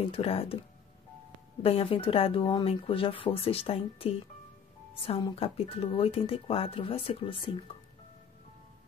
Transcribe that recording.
Bem-aventurado. Bem-aventurado o homem cuja força está em ti. Salmo capítulo 84, versículo 5.